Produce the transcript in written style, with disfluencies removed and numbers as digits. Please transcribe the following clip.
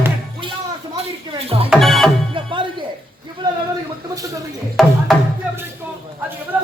உல்லாசமாக இருக்க வேண்டும். இங்க பாருங்க, இவ்வளவு நீங்க முத்து முத்து சொல்றீங்க. அந்த முத்து எப்படி இருக்கும்? அது எவ்வளவு?